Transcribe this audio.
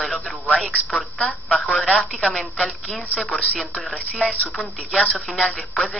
De lo que Uruguay exporta bajó drásticamente al 15% y recibe su puntillazo final después de